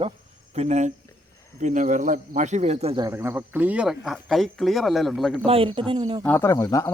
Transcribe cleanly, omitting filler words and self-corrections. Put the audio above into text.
പിന്നെ പിന്നെ വിരളെ മഷി വേച്ചാ കിടക്കണം. അപ്പോൾ ക്ലിയർ, കൈ ക്ലിയർ അല്ലല്ലോ ഉണ്ടല്ലോ, കിട്ടും. ഇരുട്ടുന്നതിന് മുന്നേ. അത്രയും മതി.